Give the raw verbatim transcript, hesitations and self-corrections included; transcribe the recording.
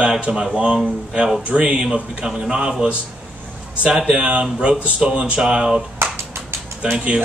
Back to my long-held dream of becoming a novelist. Sat down, wrote The Stolen Child. Thank you.